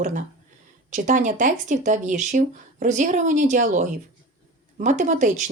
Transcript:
Читання текстів та віршів, розігрування діалогів. Математична.